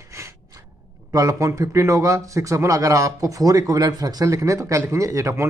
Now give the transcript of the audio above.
12/15 होगा, 6 अपॉन, अगर आपको 4 इक्विवेलेंट फ्रैक्शन लिखने तो क्या लिखेंगे, 8 अपॉन।